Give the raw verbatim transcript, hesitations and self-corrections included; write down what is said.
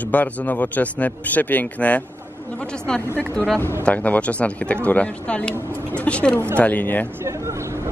Bardzo nowoczesne, przepiękne. Nowoczesna architektura. Tak, nowoczesna architektura. Również Tallinn. To się równa. W Tallinie.